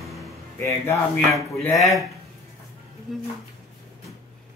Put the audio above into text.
Pegar a minha colher.